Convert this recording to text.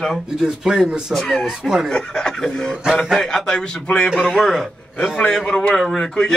You just played me something that was funny. You know. Matter of fact, I think we should play it for the world. Let's play it for the world real quick.